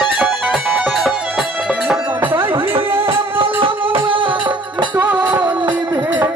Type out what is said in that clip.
तहिए बलमुआ डोली।